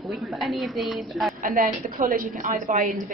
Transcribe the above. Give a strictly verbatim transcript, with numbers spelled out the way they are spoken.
We can put any of these, uh, and then the colours you can either buy individually.